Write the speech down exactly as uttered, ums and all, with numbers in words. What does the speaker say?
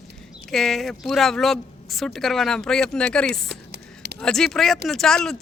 કે પૂરા vlog shoot કરવાના પ્રયત્ન કરીશ. હજી પ્રયત્ન ચાલુ જ.